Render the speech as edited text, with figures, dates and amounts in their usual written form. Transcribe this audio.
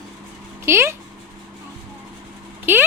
কি কি?